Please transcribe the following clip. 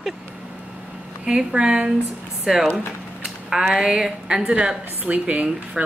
Hey friends, so I ended up sleeping for